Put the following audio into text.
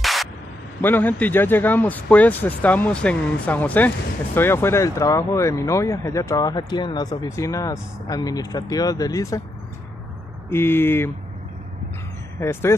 Bueno, gente, ya llegamos, pues estamos en San José. Estoy afuera del trabajo de mi novia. Ella trabaja aquí en las oficinas administrativas del ICE. Y estoy